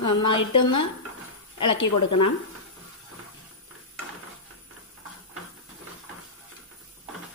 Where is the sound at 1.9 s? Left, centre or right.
Left.